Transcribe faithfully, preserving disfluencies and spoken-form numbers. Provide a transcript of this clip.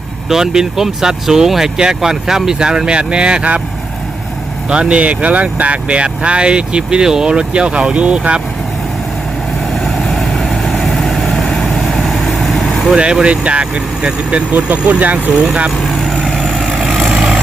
โดนบินคมสัตว์สูงให้แก้ก่อนค่ำอีสานมันแม่แน่ครับ ตอนนี้กำลังตากแดดถ่ายคลิปวิดีโอรถเกี่ยวเขาอยู่ครับ ผู้ใดบริจาคก็จะเป็นบุญประคุณอย่างสูงครับ